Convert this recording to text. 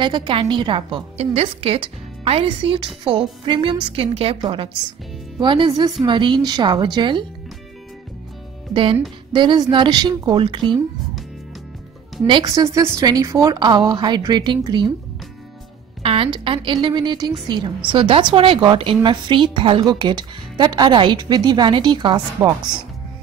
Like a candy wrapper. In this kit, I received 4 premium skincare products. One is this marine shower gel. Then there is nourishing cold cream. Next is this 24-hour hydrating cream and an illuminating serum. So that's what I got in my free Thalgo kit that arrived with the Vanity Cask box.